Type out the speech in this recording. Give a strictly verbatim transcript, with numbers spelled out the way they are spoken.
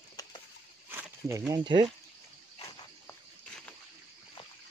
Nhảy nhanh thế.